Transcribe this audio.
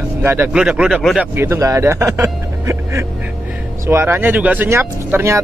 Nggak ada glodak glodak glodak gitu, nggak ada. Suaranya juga senyap ternyata.